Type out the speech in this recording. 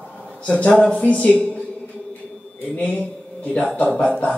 Secara fisik ini tidak terbantahkan.